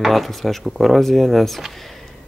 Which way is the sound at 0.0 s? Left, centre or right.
Centre.